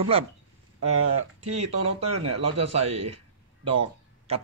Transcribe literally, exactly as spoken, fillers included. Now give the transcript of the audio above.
ำหรับ ที่โต๊ะเราเตอร์เนี่ยเราจะใส่ ดอกกัด